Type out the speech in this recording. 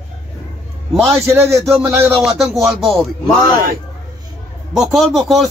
Maay shileedii dooma nagada wadanku walboobi. Bokol bokol.